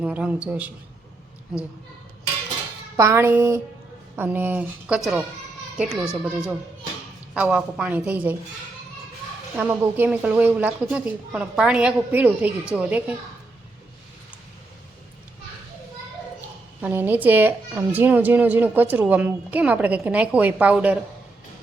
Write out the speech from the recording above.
રંગ જોઈશું. જો પાણી અને કચરો કેટલું છે બધું, જો આવું આખું પાણી થઈ જાય. આમાં બહુ કેમિકલ હોય એવું લાગતું જ નથી, પણ પાણી આખું પીળું થઈ ગયું, જો દેખાય. અને નીચે આમ ઝીણું ઝીણું ઝીણું કચરું, આમ કેમ આપણે કંઈક નાખ્યું હોય પાવડર.